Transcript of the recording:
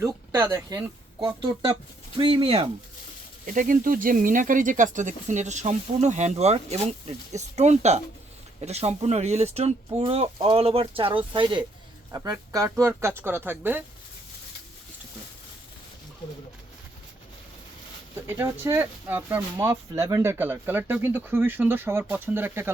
লুকটা দেখেন কতটা প্রিমিয়াম। এটা কিন্তু যে মিনাকারি যে কাজটা দেখতেছেন এটা সম্পূর্ণ হ্যান্ডওয়ার্ক এবং স্টোনটা এটা সম্পূর্ণ রিয়েল স্টোন, পুরো অল ওভার চারো সাইডে আপনার কাটওয়ার্ক কাজ করা থাকবে। তো এটা হচ্ছে আপনার মফ ল্যাভেন্ডার কালার, কালারটাও কিন্তু খুবই সুন্দর, সবার পছন্দের একটা কালার।